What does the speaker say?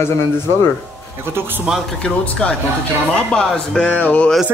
Mais ou menos desse valor. É que eu tô acostumado com aqueles outros carros, então eu tô tirando uma base. É, eu sei.